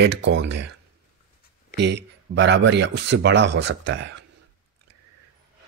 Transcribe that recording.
Red Kong है के बराबर या उससे बड़ा हो सकता है।